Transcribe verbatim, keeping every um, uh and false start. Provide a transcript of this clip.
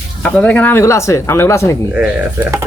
আপনাদের এখানে আম এগুলো আছে, আম এগুলো আছে নাকি? আছে।